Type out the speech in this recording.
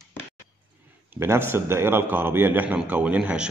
بنفس الدائرة الكهربية اللي إحنا مكونينها.